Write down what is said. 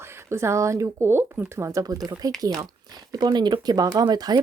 우선 요거 봉투 먼저 보도록 할게요. 이번엔 이렇게 마감을 다